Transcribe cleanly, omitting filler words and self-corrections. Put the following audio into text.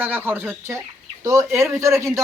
টাকা খরচ হচ্ছে। তো এর ভিতরে কিন্তু।